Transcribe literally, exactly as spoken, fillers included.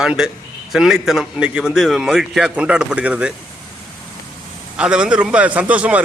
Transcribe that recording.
ஆண்டு சென்னை தினம் இன்னைக்கு வந்து மகிழ்ச்சியாக கொண்டாடப்படுகிறது. அதை வந்து ரொம்ப சந்தோஷமா.